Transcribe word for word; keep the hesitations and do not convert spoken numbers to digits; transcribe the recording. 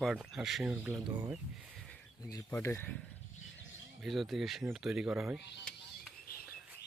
পাট আর শিনুরগুলো দেওয়া হয়, যে পাটের ভিতর থেকে শিনুর তৈরি করা হয়।